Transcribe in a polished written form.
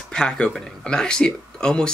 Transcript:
Pack opening. I'm actually almost